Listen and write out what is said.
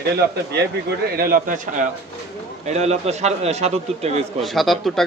এটা হলো আপনার ভিআইপি কোডের, এটা হলো আপনার 77 টাকা স্কোয়ার। 77 টাকা।